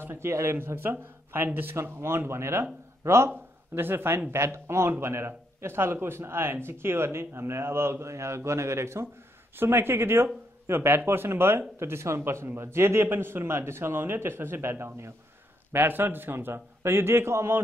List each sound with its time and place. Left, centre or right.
0.0 s speech: right